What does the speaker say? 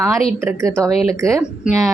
ஆறிட்டுருக்கு துவையலுக்கு.